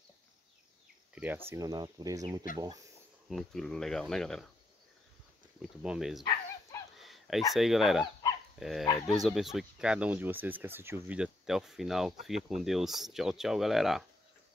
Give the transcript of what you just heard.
Criar assim na natureza é muito bom. Muito legal, né, galera? Muito bom mesmo. É isso aí, galera. Deus abençoe cada um de vocês que assistiu o vídeo até o final. Fica com Deus. Tchau, tchau, galera.